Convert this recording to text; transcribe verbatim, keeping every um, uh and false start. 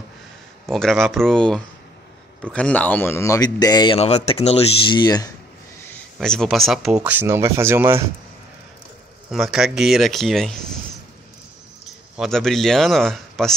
Vou gravar pro, pro canal, mano. Nova ideia, nova tecnologia. Mas eu vou passar pouco, senão vai fazer uma... Uma cagueira aqui, velho. Roda brilhando, ó. Passei.